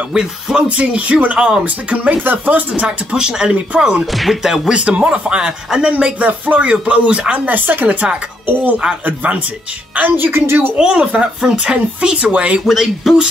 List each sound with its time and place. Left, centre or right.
0.1 s speech: centre; by 2.1 s right
2.2 s speech: right
2.7 s speech: right
3.2 s speech: right
4.0 s speech: centre
4.4 s speech: centre
4.8 s speech: right
7.4 s a woman's voice: right
9.9 s a woman's voice: right
10.8 s speech: right
12.6 s speech: centre